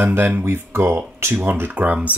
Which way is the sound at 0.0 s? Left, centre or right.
Right.